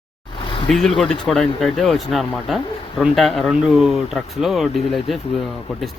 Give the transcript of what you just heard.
Diesel కొట్టించుకోవడానికి అయితే వచ్చిన అనమాట. రెండు ట్రక్స్లో డీజిల్ అయితే కొట్టిస్తాను.